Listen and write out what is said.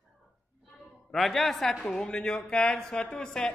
Rajah 1 menunjukkan suatu set.